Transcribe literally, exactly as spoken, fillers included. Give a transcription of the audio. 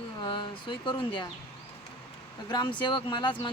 सोय करून द्या. तर ग्रामसेवक मलाच म्हण.